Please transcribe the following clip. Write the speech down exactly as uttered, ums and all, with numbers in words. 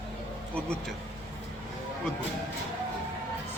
অদ্ভুতটা অদ্ভুত।